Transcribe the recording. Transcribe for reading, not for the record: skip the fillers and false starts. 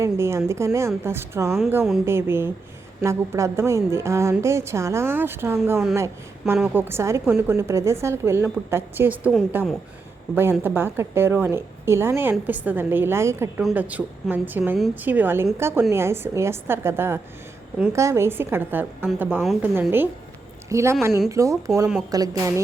అండి. అందుకనే అంత స్ట్రాంగ్గా ఉండేవి. నాకు ఇప్పుడు అర్థమైంది. అంటే చాలా స్ట్రాంగ్గా ఉన్నాయి. మనం ఒక్కొక్కసారి కొన్ని కొన్ని ప్రదేశాలకు వెళ్ళినప్పుడు టచ్ చేస్తూ ఉంటాము, అబ్బా ఎంత బాగా కట్టారో అని. ఇలానే అనిపిస్తుందండి, ఇలాగే కట్టుండొచ్చు. మంచి మంచివి వాళ్ళు ఇంకా కొన్ని వేస్తారు కదా, ఇంకా వేసి కడతారు, అంత బాగుంటుందండి. ఇలా మన ఇంట్లో పూల మొక్కలకు కానీ.